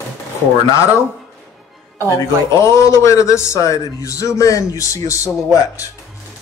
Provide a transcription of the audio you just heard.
Coronado. And you go all the way to this side, and you zoom in, you see a silhouette.